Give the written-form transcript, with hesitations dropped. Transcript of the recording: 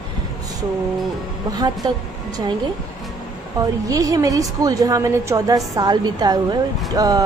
सो वहाँ तक जाएंगे। और ये है मेरी स्कूल जहाँ मैंने 14 साल बिताए हुए।